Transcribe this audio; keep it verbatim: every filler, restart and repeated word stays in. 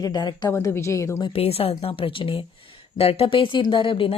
டேரெக்டாக வந்து விஜய் எதுவுமே பேசாதது தான் பிரச்சனையே. டேரெக்டாக பேசியிருந்தாரு அப்படின்னா.